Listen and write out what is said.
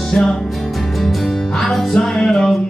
I'm tired of.